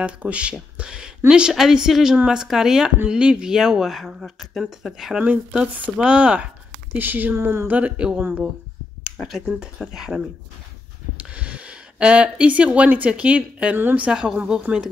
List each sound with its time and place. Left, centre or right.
0.0 s speech: right; by 5.2 s centre
5.2 s speech: centre
7.0 s speech: right
7.3 s a sound: right
7.6 s speech: right
9.8 s speech: centre
11.1 s speech: right